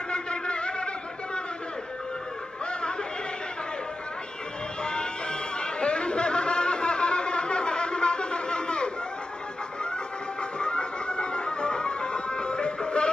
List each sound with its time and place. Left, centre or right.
0.1 s a sound: left
4.8 s chatter: left
10.6 s music: left